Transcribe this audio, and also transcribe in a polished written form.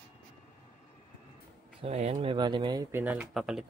So ayan, may bali may pinagpapalit.